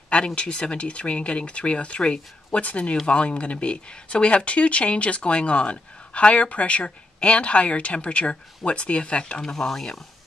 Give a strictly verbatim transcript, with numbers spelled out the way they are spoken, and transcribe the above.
Adding two seventy-three and getting three oh three, what's the new volume gonna be? So we have two changes going on, higher pressure and higher temperature. What's the effect on the volume?